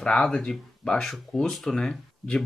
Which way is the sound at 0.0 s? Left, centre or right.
Centre.